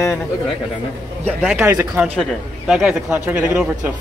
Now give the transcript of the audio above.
Look at that guy down there. Yeah, that guy's a clown trigger. That guy's a clown trigger. They get over to